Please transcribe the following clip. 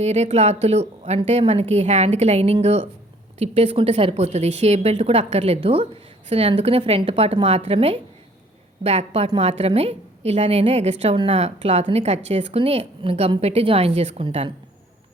వేరే క్లాతులు అంటే మనకి హ్యాండ్కి లైనింగ్ తిప్పేసుకుంటే సరిపోతుంది, షేప్ బెల్ట్ కూడా అక్కర్లేదు. సో నేను అందుకనే ఫ్రంట్ పార్ట్ మాత్రమే, బ్యాక్ పార్ట్ మాత్రమే ఇలా నేను ఎగస్ట్రా ఉన్న క్లాత్ని కట్ చేసుకుని గమ్ పెట్టి జాయిన్ చేసుకుంటాను.